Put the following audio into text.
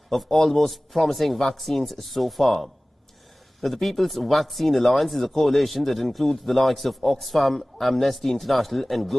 Of all the most promising vaccines so far. Now, the People's Vaccine Alliance is a coalition that includes the likes of Oxfam, Amnesty International and